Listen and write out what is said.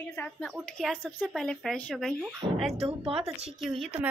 के साथ मैं उठ के आज सबसे पहले फ्रेश हो गई हूँ और आज धूप बहुत अच्छी की हुई है तो मैं।